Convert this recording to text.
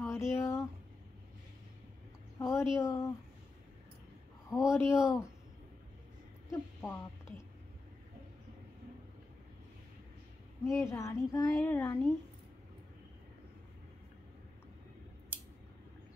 Oreo Oreo Oreo, ये बाप रे, मेरी रानी कहाँ है रे रानी?